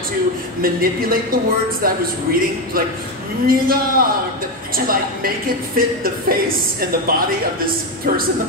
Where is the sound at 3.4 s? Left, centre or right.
Right.